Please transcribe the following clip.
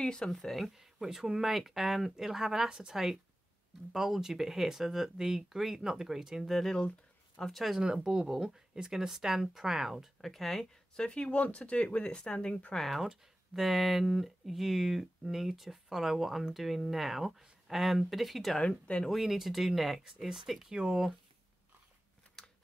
You something which will make, it'll have an acetate bulgy bit here so that the not the greeting, the little, I've chosen a little bauble, is going to stand proud. Okay, so if you want to do it with it standing proud, then you need to follow what I'm doing now. But if you don't, then all you need to do next is stick your